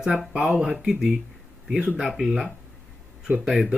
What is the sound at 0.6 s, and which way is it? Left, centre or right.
Speech, centre.